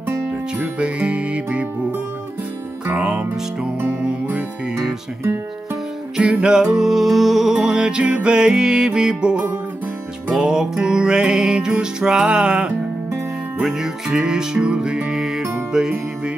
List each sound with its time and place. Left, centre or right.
0.6 s music: centre
6.1 s music: centre